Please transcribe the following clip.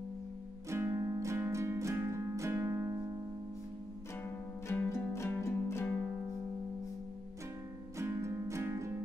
(no speech)